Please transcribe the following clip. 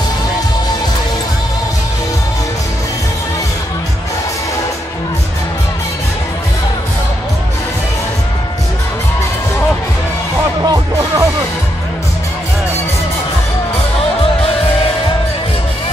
Oh, they're all going over.